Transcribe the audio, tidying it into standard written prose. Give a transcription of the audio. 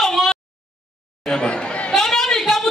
Eba. Dodo ikamu.